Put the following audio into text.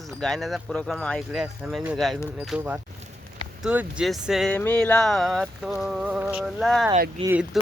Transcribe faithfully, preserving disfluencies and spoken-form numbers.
गाण्याचा प्रोग्राम ऐकल्या समय मी गाय घेऊन येतो भात. तुझसे मिला तो लागी.